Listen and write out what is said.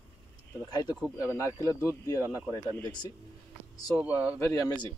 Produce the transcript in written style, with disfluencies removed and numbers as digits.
তবে খাইতে খুব, নারকেলের দুধ দিয়ে রান্না করে এটা আমি দেখছি। So very amazing.